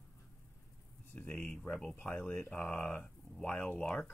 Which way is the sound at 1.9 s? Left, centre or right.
Left.